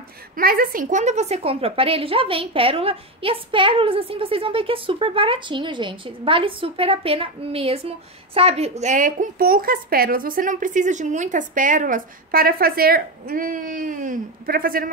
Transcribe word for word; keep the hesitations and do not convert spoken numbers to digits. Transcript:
Mas assim, quando você compra o aparelho, já vem pérola. E as pérolas, assim, vocês vão ver que é super baratinho, gente. Vale super a pena mesmo, sabe? É, com poucas pérolas. Você não precisa de muitas pérolas para fazer um... para fazer uma